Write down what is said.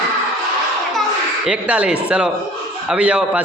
41. ચલો, આવી જાઓ.